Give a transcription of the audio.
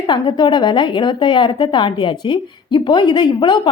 தங்கத்தோட விலை 75,000 தாண்டியாச்சு. இப்போ இதை இவ்வளோ.